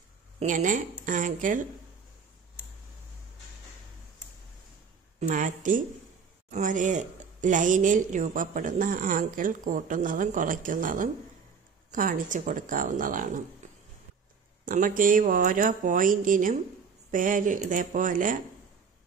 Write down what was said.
ഇങ്ങനെ ആംഗിൾ മാറ്റി ഒരേ ലൈനിൽ രൂപപ്പെടുന്ന ആംഗിൾ കൂട്ടുന്നതും കുറയ്ക്കുന്നതും കാണിച്ചു കൊടുക്കാവുന്നതാണ്. നമുക്ക് ഈ ഓരോ പോയിന്റിനും പേര് ഇതേപോലെ.